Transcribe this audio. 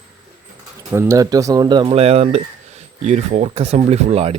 ഒന്നൊറ്റ ദിവസം കൊണ്ട് നമ്മൾ ഏതാണ്ട് ഈ ഒരു fork assembly full ആടി.